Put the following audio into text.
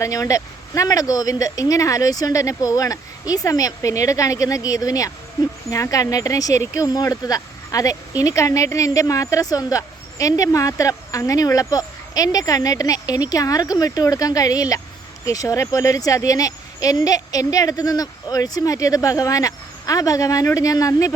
പറഞ്ഞുകൊണ്ട് നമ്മുടെ ഗോവിന്ദ് ഇങ്ങനെ ആലോചിച്ചുകൊണ്ട് തന്നെ പോവുകയാണ്. ഈ സമയം പിന്നീട് കാണിക്കുന്ന ഗീതുവിനെയാ. ഞാൻ കണ്ണേട്ടനെ ശരിക്കും ഉമ്മ കൊടുത്തതാ. അതെ, ഇനി കണ്ണേട്ടൻ എന്റെ മാത്രം സ്വന്തമാണ്, എന്റെ മാത്രം. അങ്ങനെയുള്ളപ്പോൾ എന്റെ കണ്ണേട്ടനെ എനിക്ക് ആർക്കും വിട്ടുകൊടുക്കാൻ കഴിയില്ല. കിഷോറെ പോലൊരു ചതിയനെ എന്റെ അടുത്ത് നിന്നും ഒഴിച്ചു മാറ്റിയത് ഭഗവാനാ. ആ ഭഗവാനോട് ഞാൻ നന്ദി.